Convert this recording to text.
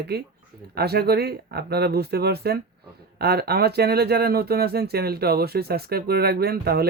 আশা করি আপনারা বুঝতে পারছেন। আর আমার চ্যানেলে যারা নতুন আছেন, চ্যানেলটা অবশ্যই সাবস্ক্রাইব করে রাখবেন, তাহলে।